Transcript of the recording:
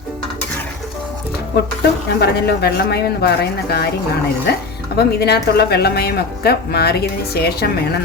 ഒട്ടും ഞാൻ പറഞ്ഞല്ലോ വെള്ളമയം എന്ന് പറയുന്ന കാര്യം കാണരുത്. അപ്പം ഇതിനകത്തുള്ള വെള്ളമയമൊക്കെ മാറിയതിന് ശേഷം വേണം.